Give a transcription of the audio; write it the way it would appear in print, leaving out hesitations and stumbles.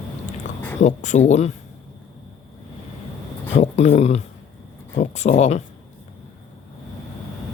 60 61 62